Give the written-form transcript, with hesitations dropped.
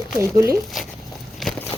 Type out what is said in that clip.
এইগুলি।